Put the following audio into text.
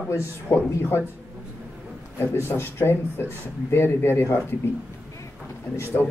Was what we had. It was a strength that's very, very hard to beat, and it's still.